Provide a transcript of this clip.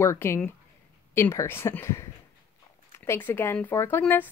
Working in person. Thanks again for clicking this.